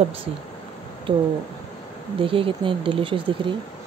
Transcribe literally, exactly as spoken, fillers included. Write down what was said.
सब्ज़ी। तो देखिए कितनी डिलीशियस दिख रही है।